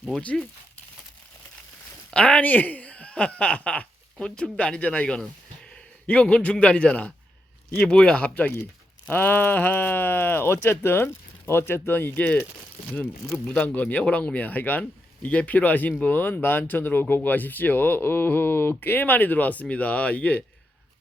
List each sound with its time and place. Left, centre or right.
0.2 s speech: centre
2.0 s a man's voice: centre
13.5 s speech: centre